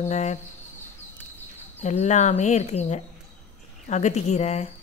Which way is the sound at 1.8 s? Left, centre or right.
Left.